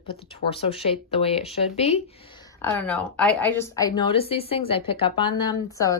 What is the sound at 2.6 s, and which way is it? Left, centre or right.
Speech, centre.